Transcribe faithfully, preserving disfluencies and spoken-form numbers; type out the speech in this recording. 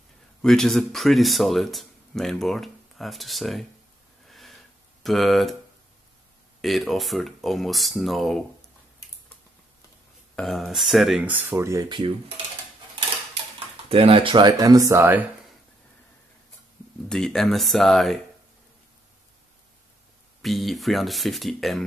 Which is a pretty solid mainboard, I have to say. But it offered almost no uh, settings for the A P U. Then I tried M S I, the M S I B three fifty M.